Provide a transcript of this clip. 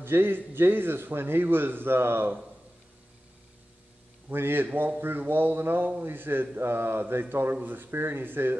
Jesus, when he had walked through the wall and all, he said they thought it was a spirit, and he said,